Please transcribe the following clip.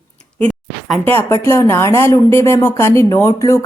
అంటే అప్పట్లో నాణాలు ఉండేవేమో కానీ నోట్లు,